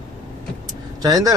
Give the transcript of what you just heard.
자, 핸들.